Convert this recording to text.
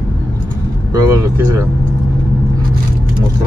Pruébalo, ¿qué será? Mostrar.